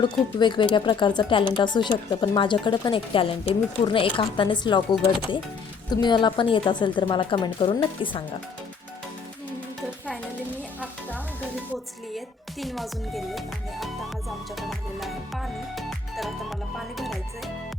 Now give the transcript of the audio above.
खूप वेगवेगळ्या प्रकारचं टॅलेंट असू शकतं, पण माझ्याकडे पण एक टॅलेंट आहे. मी पूर्ण एका हातानेच लॉक उघडते. तुम्ही मला पण येत असेल तर मला कमेंट करून नक्की सांगा. तर फायनली मी आत्ता घरी पोचली आहे. 3 वाजून गेलेत आणि आत्ता आज आमच्याकडे आलेलं आहे पाणी. तर आता मला पाणी भरायचं आहे.